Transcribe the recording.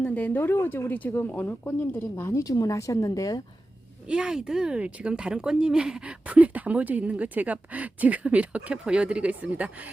노리오즈 우리 지금 오늘 꽃님들이 많이 주문하셨는데요. 이 아이들 지금 다른 꽃님의 분에 담아져 있는 거 제가 지금 이렇게 보여드리고 있습니다.